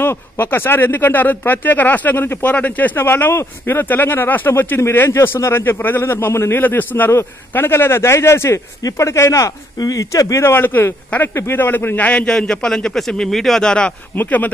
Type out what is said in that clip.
ఒక్కసారి, ఎందుకంటే ఆ రోజు ప్రత్యేక రాష్ట్రం గురించి పోరాటం చేసిన వాళ్ళము, ఈరోజు తెలంగాణ రాష్ట్రం వచ్చింది, మీరు ఏం చేస్తున్నారని చెప్పి ప్రజలందరూ మమ్మల్ని నిలదీస్తున్నారు. కనుక లేదా దయచేసి ఇప్పటికైనా ఇచ్చే బీద వాళ్ళకు కరెక్ట్ బీద వాళ్ళకు న్యాయం చేయని చెప్పాలని చెప్పేసి మీ మీడియా ద్వారా ముఖ్యమంత్రి.